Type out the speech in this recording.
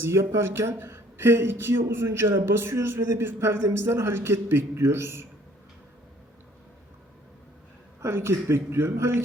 Yaparken P2'ye uzuncana basıyoruz ve de bir perdemizden hareket bekliyoruz. Hareket bekliyorum. Hareket.